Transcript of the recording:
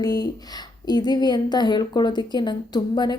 ಇದ್ದೀವಿ ಅಂತ ಹೇಳ್ಕೊಳ್ಳೋದಕ್ಕೆ ನಂಗೆ ತುಂಬಾ.